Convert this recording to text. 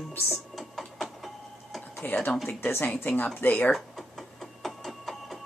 Okay, I don't think there's anything up there.